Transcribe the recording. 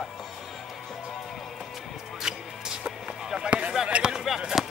I got your back, I got your back.